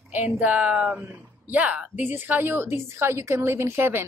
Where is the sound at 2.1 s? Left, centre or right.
Right.